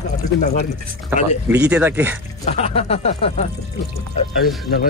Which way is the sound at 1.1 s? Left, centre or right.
Centre.